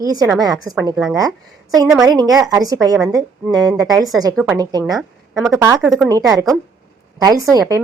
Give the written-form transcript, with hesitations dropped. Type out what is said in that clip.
ஈஸியாக நம்ம ஆக்சஸ் பண்ணிக்கலாங்க. ஸோ இந்த மாதிரி நீங்கள் அரிசி பையை வந்து இந்த டைல்ஸை செக்யூர் பண்ணிக்கிட்டிங்கன்னா நமக்கு பார்க்குறதுக்கும் நீட்டாக இருக்கும். டைல்ஸும் எப்பயுமே.